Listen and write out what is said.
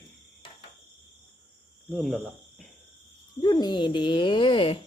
เริ่มแล้วล่ะ อยู่นี่เด้